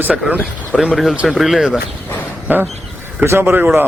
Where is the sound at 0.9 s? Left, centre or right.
Centre.